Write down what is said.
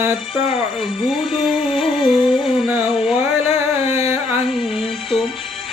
তা'বুদুনা ওয়ালা আনতুম।